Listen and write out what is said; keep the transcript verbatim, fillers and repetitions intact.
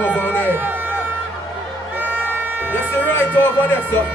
Over there. You see right over there, sir.